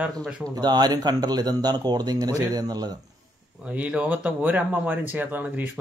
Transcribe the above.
ഇതാരും കണ്ടിട്ടില്ല, ഇതെന്താണ് കോടതി ഇങ്ങനെ ചെയ്തതെന്നുള്ളത്. ഈ ലോകത്തെ ഒരമ്മമാരും ചെയ്യാത്തതാണ് ഗ്രീഷ്മ.